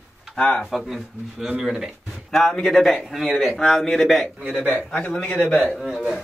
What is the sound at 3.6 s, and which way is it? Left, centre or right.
Speech, centre.